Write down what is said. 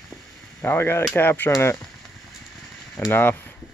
Now I got it capturing it. Enough.